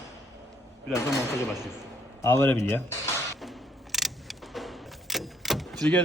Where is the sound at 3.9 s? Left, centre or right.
Centre.